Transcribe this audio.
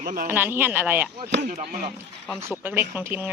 อันนั้นเฮี้ยนอะไรอ่ะ ความสุขเล็กๆของทีมงาน